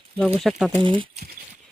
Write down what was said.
बघू शकता तुम्ही.